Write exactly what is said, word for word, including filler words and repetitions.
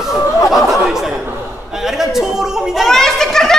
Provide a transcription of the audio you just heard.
バカできたけど。あれが長老みたいな。応援してくれ。